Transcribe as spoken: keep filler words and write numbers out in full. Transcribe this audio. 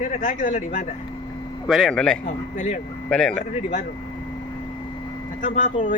കായ്ക്ക് നല്ല ഡിമാൻഡാണ്. വിലയുണ്ടല്ലേ? ആ, വിലയുണ്ട്. വിലയുണ്ട്. മാർക്കറ്റിൽ ഡിമാൻഡുണ്ട്. തെക്കൻ ഭാഗത്തുള്ള.